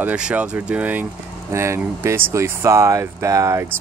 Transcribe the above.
Other shelves are doing, and then basically 5 bags.